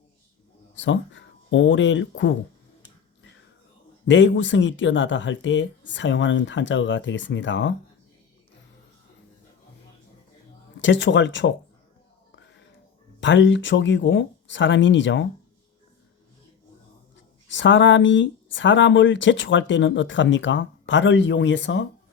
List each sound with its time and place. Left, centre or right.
0.8 s speech: left
4.0 s speech: left
10.8 s speech: left
12.3 s whispering: left
13.1 s speech: left
17.5 s speech: left